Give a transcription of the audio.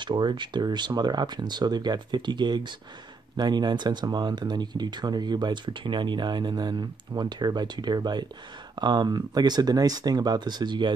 Storage, there's some other options. So they've got 50 gigs, 99 cents a month, and then you can do 200 gigabytes for $2.99, and then 1 terabyte, 2 terabyte. Like I said, the nice thing about this is you guys